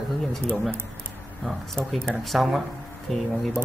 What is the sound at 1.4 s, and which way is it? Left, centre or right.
Speech, centre.